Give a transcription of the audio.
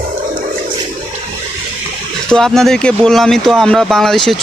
তো আপনাদেরকে বললামই তো আমরা বাংলাদেশে।